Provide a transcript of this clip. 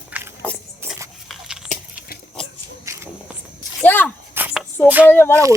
ક્યાં છોકરો છે મારા.